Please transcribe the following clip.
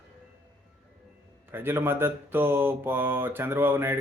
ప్రజల మద్దతుతో చంద్రబాబు నాయుడు.